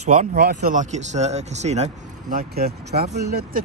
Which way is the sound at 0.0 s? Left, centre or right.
Centre.